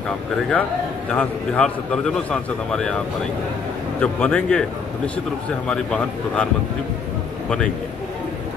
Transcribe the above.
काम करेगा, जहां बिहार से दर्जनों सांसद हमारे यहाँ बनेंगे। जब बनेंगे तो निश्चित रूप से हमारी बहन प्रधानमंत्री बनेंगी।